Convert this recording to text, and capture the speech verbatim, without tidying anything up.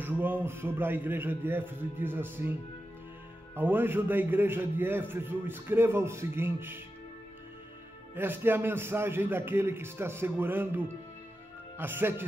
João sobre a igreja de Éfeso e diz assim: ao anjo da igreja de Éfeso, escreva o seguinte: esta é a mensagem daquele que está segurando as sete